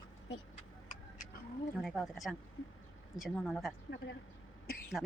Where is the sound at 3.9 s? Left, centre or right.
Left.